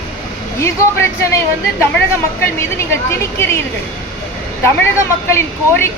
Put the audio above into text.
Ego பிரச்சனை வந்து தமிழக மக்கள் மீது நீங்கள் திணிக்கிறீர்கள். தமிழக மக்களின் கோரிக்கை.